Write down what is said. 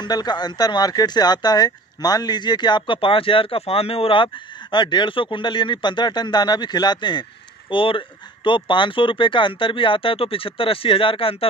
Quintal का अंतर market से आता है। मान लीजिए कि आपका 5000 का फार्म है और आप 150 कुंटल यानी 15 टन दाना भी खिलाते हैं और तो 500 रुपये का अंतर भी आता है, तो 75-80 हज़ार का अंतर।